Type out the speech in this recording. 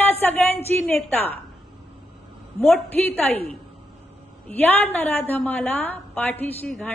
सगळ्यांची नेता मोठी ताई या नराधमाला पाठीशी.